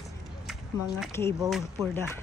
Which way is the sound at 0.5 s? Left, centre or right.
Centre.